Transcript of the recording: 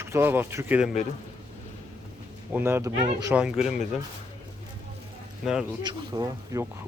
Çikolatalar var Türkiye'den beri. O nerede, bunu şu an göremedim. Nerede o çikolata? Yok.